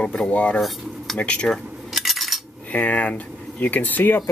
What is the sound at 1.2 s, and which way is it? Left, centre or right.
Speech, centre.